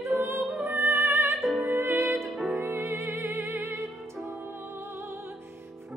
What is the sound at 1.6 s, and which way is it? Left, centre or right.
Music, right.